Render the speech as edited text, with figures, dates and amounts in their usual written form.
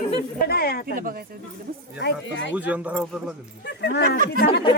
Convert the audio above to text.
उजव्यानं धरावं तर लागेल. हा, तिथं.